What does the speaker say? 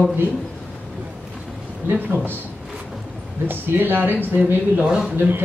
The lymph nodes. With CA larynx, there may be a lot of lymph.